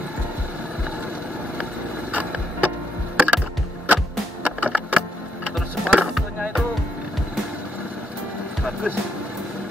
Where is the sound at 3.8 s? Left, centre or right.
Right.